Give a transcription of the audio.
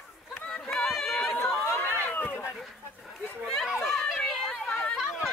Come on, This one out.